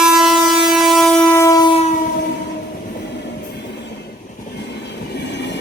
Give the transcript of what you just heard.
(no speech)